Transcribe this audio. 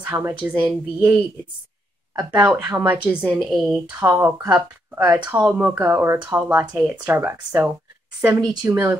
How much is in V8? It's about how much is in a tall cup, a tall mocha or a tall latte at Starbucks. So 72 milligrams.